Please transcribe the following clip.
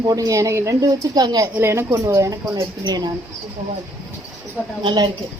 போடுங்க. எனக்கு ரெண்டு வச்சுருக்காங்க. இதில் எனக்கு ஒன்று எடுத்துக்கிறேன் நான். சூப்பராக இருக்கு, நல்லா இருக்குது.